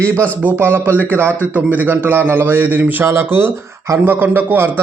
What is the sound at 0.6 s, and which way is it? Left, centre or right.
A man's voice, right.